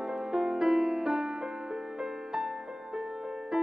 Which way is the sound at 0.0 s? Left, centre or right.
Centre.